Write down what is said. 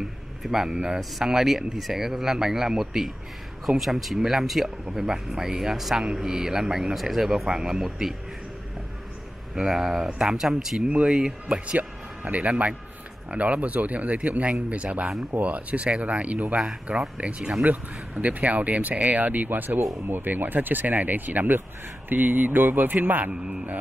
Phiên bản xăng lai điện thì sẽ lăn bánh là 1 tỷ 095 triệu, còn phiên bản máy xăng thì lăn bánh nó sẽ rơi vào khoảng là 1 tỷ là 897 triệu để lăn bánh. Đó là vừa rồi thì em giới thiệu nhanh về giá bán của chiếc xe Toyota Innova Cross để anh chị nắm được. Còn tiếp theo thì em sẽ đi qua sơ bộ một về ngoại thất chiếc xe này để anh chị nắm được. Thì đối với phiên bản